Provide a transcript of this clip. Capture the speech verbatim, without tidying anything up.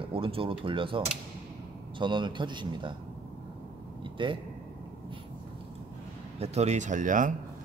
오른쪽으로 돌려서 전원을 켜주십니다. 이때 배터리 잔량.